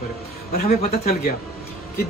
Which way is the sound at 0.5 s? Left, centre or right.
Left.